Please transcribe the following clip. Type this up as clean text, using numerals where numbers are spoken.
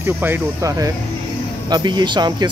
Occupied होता है। अभी ये शाम के।